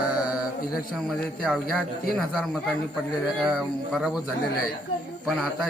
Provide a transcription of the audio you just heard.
इलेक्शनमध्ये ते अवघ्या 3000 मतांनी पडलेले, पराभूत झालेले आहेत. पण आता.